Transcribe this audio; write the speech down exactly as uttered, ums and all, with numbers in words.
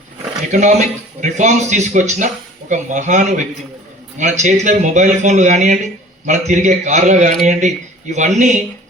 Economic reforms తీసుకొచ్చిన ఒక మహాను వ్యక్తి. మన చేతిలో మొబైల్ ఫోన్లు కానివ్వండి, మన తిరిగే కార్లు కానివ్వండి, ఇవన్నీ.